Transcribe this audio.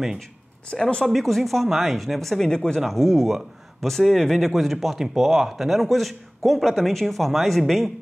Eram só bicos informais, né? Você vender coisa na rua, você vender coisa de porta em porta, né? Eram coisas completamente informais e bem